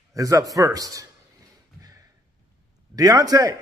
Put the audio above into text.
Is up first. Deontay.